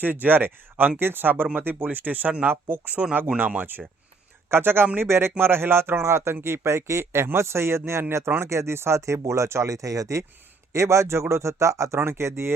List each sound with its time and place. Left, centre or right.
0.0 s speech: right
4.4 s speech: right
10.7 s speech: right
11.9 s speech: right